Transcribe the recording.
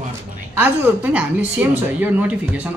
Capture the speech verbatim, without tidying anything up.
आज पनि हामीले सेम छ यो नोटिफिकेसन।